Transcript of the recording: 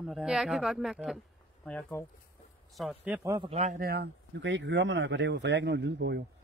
Når det er, Ja, jeg kan godt mærke den. Når jeg går. Så det, jeg prøver at forklare, det er, nu kan I ikke høre mig, når jeg går derud, for jeg har ikke noget lyd på jo.